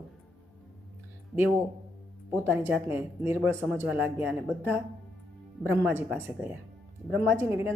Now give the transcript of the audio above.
દેવો પોતાની જાતને નિર્બળ સમજવા લાગ્યા અને બધા બ્રહ્માજી પાસે ગયા. બ્રહ્માજીને વિનંતી.